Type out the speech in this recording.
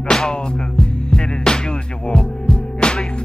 The hoes, cause shit is usual. At least.